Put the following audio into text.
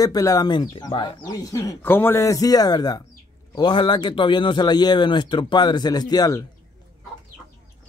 Peladamente. Vaya. Como le decía, ¿verdad? Ojalá que todavía no se la lleve nuestro Padre Celestial.